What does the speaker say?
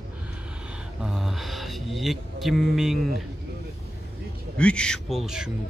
2003 болушу.